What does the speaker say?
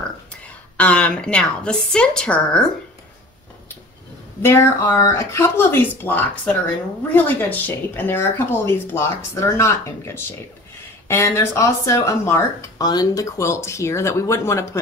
Now, the center, there are a couple of these blocks that are in really good shape, and there are a couple of these blocks that are not in good shape. And there's also a mark on the quilt here that we wouldn't want to put.